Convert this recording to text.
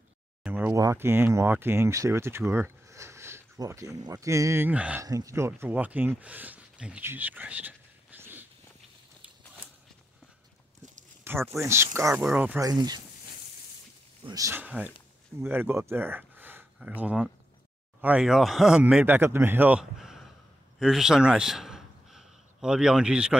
And we're walking, walking, stay with the tour. Walking, walking. Thank you, Lord, for walking. Thank you, Jesus Christ. Parkway in Scarborough, probably needs. All right, we gotta go up there. All right, hold on. All right, y'all, made it back up the hill. Here's your sunrise. I love y'all in Jesus Christ.